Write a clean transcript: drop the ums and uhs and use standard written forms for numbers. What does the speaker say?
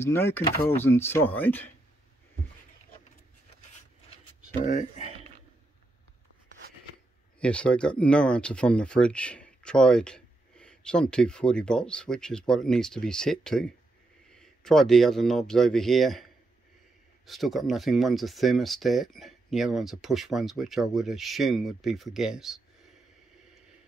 There's no controls inside. So yes, I got no answer from the fridge. Tried, it's on 240 volts, which is what it needs to be set to. Tried the other knobs over here. Still got nothing. One's a thermostat, the other one's a push ones, which I would assume would be for gas.